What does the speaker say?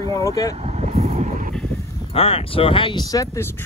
You want to look at it? All right, so how you set this